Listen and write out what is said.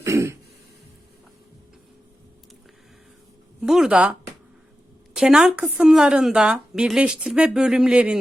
Burada kenar kısımlarında birleştirme bölümlerinde.